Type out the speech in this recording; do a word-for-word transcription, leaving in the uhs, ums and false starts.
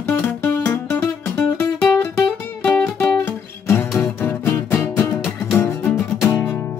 (no speech)